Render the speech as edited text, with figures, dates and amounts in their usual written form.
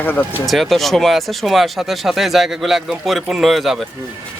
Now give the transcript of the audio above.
দেখা যাচ্ছে। যেহেতু সময় আছে, সময়ের সাথে সাথে জায়গাগুলো একদম পরিপূর্ণ হয়ে যাবে।